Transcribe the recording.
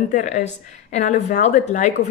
Winter is en alhoewel dit lyk of